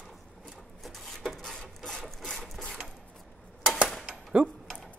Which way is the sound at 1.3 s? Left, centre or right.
Centre.